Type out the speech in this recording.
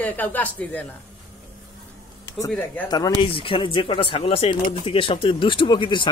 কাউকে আসতেই দেয় না, খুবই রাগী। তার মানে এইখানে যে কটা ছাগল আছে এর মধ্যে থেকে সবথেকে দুষ্টু প্রকৃতির।